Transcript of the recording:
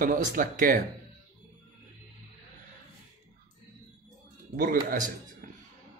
ناقص لك كام؟ برج الأسد.